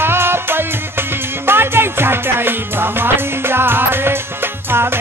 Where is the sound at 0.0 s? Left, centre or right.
Right.